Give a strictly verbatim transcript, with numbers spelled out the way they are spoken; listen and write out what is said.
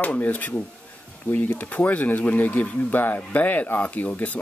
Problem is, people, where you get the poison is when they give you buy bad ackee or get some.